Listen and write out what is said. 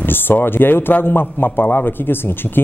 De sódio. E aí eu trago uma palavra aqui que é o seguinte, que